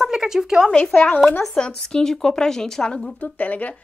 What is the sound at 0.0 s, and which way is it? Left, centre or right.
Speech, centre.